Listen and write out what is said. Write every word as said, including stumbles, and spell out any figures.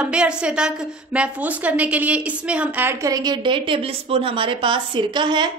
लंबे अरसे तक महफूज करने के लिए इसमें हम ऐड करेंगे डेढ़ टेबल स्पून हमारे पास सिरका है।